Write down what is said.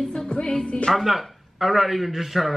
I'm not even just trying.